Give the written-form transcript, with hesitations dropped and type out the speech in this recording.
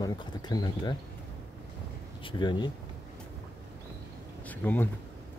가득했는데 주변이 지금은.